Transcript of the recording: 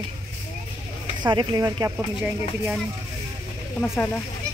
सारे फ्लेवर के आपको मिल जाएंगे बिरयानी का मसाला।